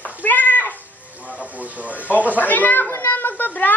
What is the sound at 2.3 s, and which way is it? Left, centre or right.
Speech, left.